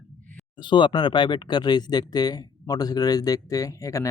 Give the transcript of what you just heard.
So আপনারা private car race দেখতে, motorcycle race দেখতে এখানে।